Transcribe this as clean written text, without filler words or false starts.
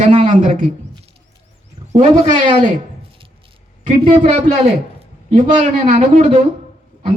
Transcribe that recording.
జనాలందరికీ ఊబకాయాలే, కిడ్నీ ప్రాబ్లాలే ఇవ్వాలి నేను అనకూడదు.